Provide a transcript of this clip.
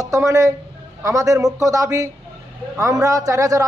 বর্তমানে আমাদের মুখ্য দাবি, আমরা 4000।